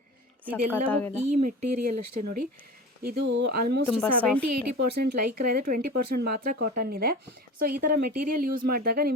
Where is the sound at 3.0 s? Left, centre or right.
Right.